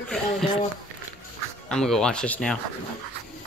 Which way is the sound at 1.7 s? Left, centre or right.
Centre.